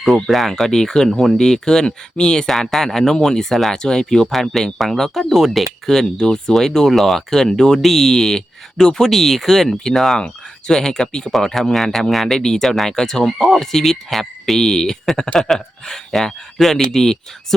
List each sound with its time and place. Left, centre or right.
0.3 s speech: centre
0.5 s speech: centre
2.5 s speech: centre
11.4 s speech: centre
12.6 s speech: centre